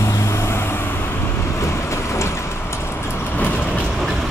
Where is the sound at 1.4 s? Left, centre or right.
Left.